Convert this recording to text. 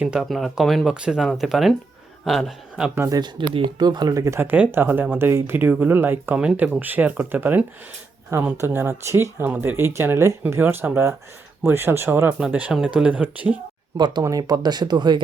কিন্তু আপনারা কমেন্ট বক্সে জানাতে পারেন। আর আপনাদের যদি একটু ভালো লেগে থাকে তাহলে আমাদের এই ভিডিওগুলো লাইক, কমেন্ট এবং শেয়ার করতে পারেন। আমন্ত্রণ জানাচ্ছি আমাদের এই চ্যানেলে। ভিউয়ার্স, আমরা বরিশাল শহর আপনাদের সামনে তুলে ধরছি। বর্তমানে পদ্মা সেতু হয়ে।